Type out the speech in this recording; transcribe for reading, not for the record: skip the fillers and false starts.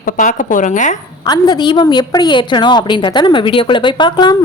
இப்போ பார்க்க போகிறோங்க. அந்த தீபம் எப்படி ஏற்றணும் அப்படின்றத நம்ம வீடியோக்குள்ளே போய் பார்க்கலாம்.